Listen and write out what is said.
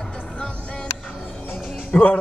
Guarda.